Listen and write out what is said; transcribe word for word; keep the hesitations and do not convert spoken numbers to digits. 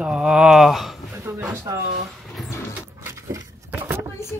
ありがとうございました。本当に。